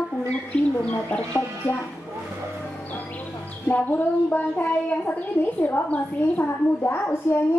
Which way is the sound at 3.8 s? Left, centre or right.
Left.